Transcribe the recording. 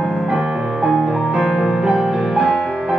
(no speech)